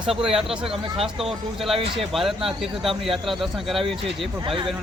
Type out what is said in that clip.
આશાપુરા યાત્રા સંઘ અમે ખાસ તો ટૂર ચલાવીએ છીએ, ભારતના તીર્થધામની યાત્રા દર્શન કરાવીએ છીએ. જે પણ ભાઈ બહેનો.